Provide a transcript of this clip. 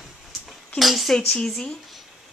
Can you say cheesy?